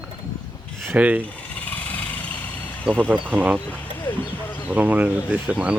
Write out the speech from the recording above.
সেই কপোতাক্ষ নদ ভ্রমণের উদ্দেশ্যে মানুষ।